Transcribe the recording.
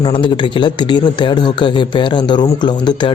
நடந்துகிட்டு இருக்கையில திடீர்னு தேர்ட் ஹோக்காகே பேரை அந்த ரூமுக்குள்ள வந்து தேர்ட்